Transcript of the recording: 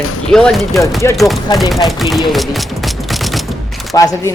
એવા જ કેવા ચોખ્ખા દેખાય કીડીઓ બધી પાછળથી.